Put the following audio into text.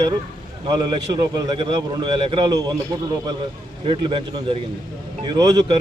4 లక్షల రూపాయల దగ్గర దాదాపు 2000 ఎకరాలు 100 కోట్ల రూపాయల రేట్లు పెంచడం జరిగింది. ఈరోజు.